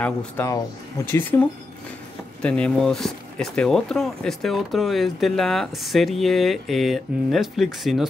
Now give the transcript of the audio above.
Ha gustado muchísimo. Tenemos este otro. Este otro es de la serie Netflix, si no